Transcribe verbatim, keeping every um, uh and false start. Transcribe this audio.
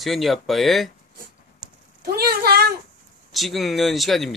승현이 아빠의 동영상 찍는 시간입니다.